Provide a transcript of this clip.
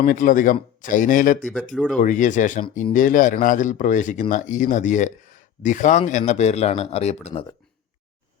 കിലോമീറ്ററിലധികം ചൈനയിലെ തിബറ്റിലൂടെ ഒഴുകിയ ശേഷം ഇന്ത്യയിലെ അരുണാചലിൽ പ്രവേശിക്കുന്ന ഈ നദിയെ ദിഹാങ് എന്ന പേരിലാണ് അറിയപ്പെടുന്നത്.